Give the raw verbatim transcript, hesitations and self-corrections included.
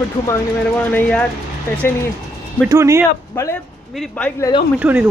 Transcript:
मिट्ठू मांगने, मैंने बोला नहीं यार पैसे नहीं है, मिट्ठू नहीं है, आप भले मेरी बाइक ले जाओ, मिट्ठू नहीं दूँ।